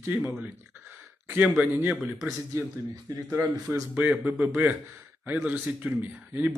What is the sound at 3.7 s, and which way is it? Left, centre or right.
Speech, right.